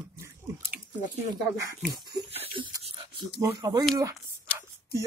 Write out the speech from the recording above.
Laki lang taga. Mo kabay la.